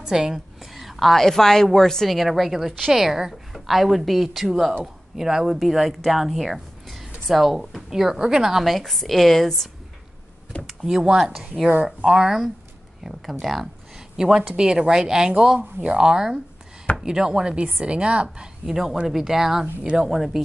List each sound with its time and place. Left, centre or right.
0.1 s a woman's voice: centre
0.7 s a woman's voice: centre
2.1 s a woman's voice: centre
8.6 s a woman's voice: centre
10.7 s a sound: centre
11.1 s speech: centre
13.2 s speech: centre
14.1 s a woman's voice: centre
18.7 s speech: centre